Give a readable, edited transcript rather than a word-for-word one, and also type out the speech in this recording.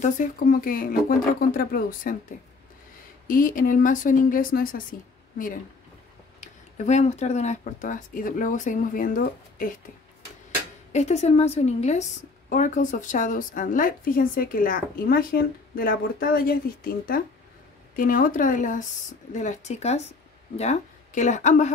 Entonces como que lo encuentro contraproducente. Y en el mazo en inglés no es así. Miren. Les voy a mostrar de una vez por todas y luego seguimos viendo este. Este es el mazo en inglés, Oracles of Shadows and Light. Fíjense que la imagen de la portada ya es distinta. Tiene otra de las chicas, ¿ya? Que las ambas.